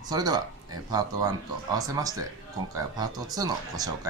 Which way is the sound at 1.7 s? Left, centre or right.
Centre.